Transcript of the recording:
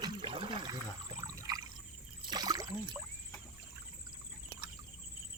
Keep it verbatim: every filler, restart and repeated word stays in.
Gerak.